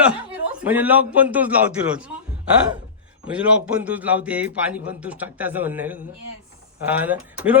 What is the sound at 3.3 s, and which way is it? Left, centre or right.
A man's voice, centre.